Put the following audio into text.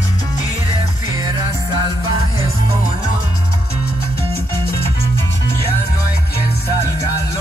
Y de fieras salvajes como no, ya no hay quien salga.